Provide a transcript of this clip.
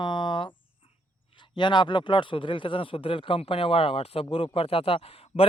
यानं आपलं प्लॉट सुधरेल, त्याच्यानं सुधरेल. कंपन्या व्हॉट्सअप ग्रुप करते आता. बऱ्याच.